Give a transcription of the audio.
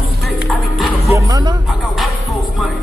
State, I be doing the most. Semana. I got white folks' money.